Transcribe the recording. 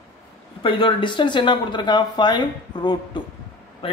இப்போ இதோட டிஸ்டன்ஸ் என்ன கொடுத்துருக்கான்? 5 √2.